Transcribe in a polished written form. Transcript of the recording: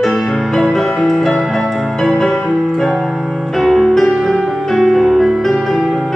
(no speech)